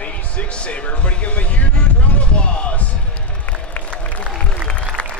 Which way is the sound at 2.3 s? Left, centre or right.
Left.